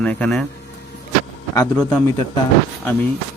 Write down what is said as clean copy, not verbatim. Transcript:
এখানে আর্দ্রতা মিটারটা আমি